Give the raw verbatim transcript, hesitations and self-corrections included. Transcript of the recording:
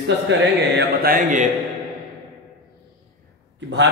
Discuss करेंगे या बताएंगे कि भारत।